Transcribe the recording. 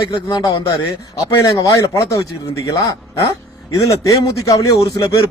வைக்கிறதுக்கு தான்டா வந்தாரு. அப்ப எங்க வாயில பழத்தை வச்சுக்கிட்டு இருந்தீங்களா? இதுல தேமுதிகவிலேயே ஒரு சில பேர்.